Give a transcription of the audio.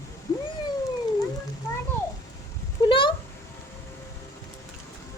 খুলো।